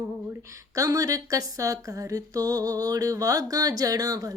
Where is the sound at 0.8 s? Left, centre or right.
Right.